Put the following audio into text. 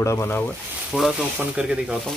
बना हुआ है। थोड़ा सा ओपन करके दिखाता हूँ।